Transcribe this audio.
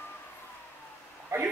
Are you